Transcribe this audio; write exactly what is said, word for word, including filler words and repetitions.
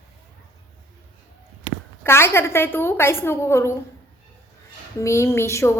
काय करताय तू? काहीच नको करू. मी मिशो.